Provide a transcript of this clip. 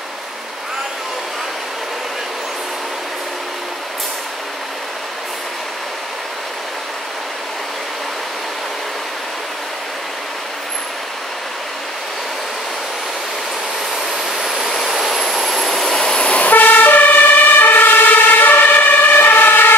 (no speech)